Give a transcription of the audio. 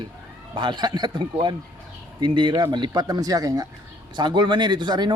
Bahala na tong kuan. Tindira, malipat naman siya kay nga sagol man ni dito sa Areno.